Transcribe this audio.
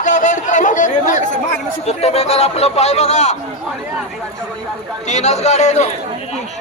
गट क्रमांक 21. आपलं पाय बघा, तीनच गाड्या आहेत.